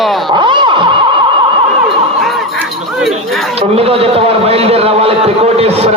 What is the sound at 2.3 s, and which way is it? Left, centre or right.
Honk, centre.